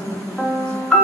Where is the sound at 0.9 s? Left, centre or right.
Centre.